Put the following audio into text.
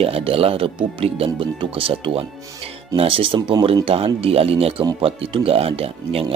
Adalah republik dan bentuk kesatuan. Nah, sistem pemerintahan di alinea keempat itu nggak ada. Yang